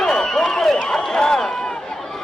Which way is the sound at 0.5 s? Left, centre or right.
Centre.